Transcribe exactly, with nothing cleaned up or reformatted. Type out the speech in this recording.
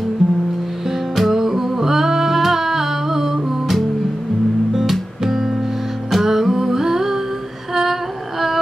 Oh, oh, oh, oh, oh.